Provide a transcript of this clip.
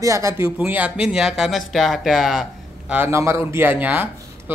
Nanti akan dihubungi admin ya, karena sudah ada nomor undiannya.